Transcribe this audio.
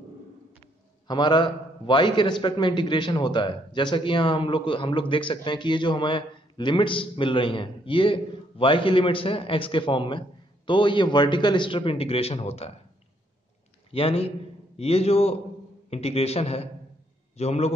हमारा y के respect में इंटीग्रेशन होता है, जैसा कि यहाँ हम लोग देख सकते हैं कि ये जो हमें लिमिट्स मिल रही हैं ये y की लिमिट्स हैं x के फॉर्म में, तो ये vertical strip integration होता है। यानी ये जो इंटीग्रेशन है जो हम लोग को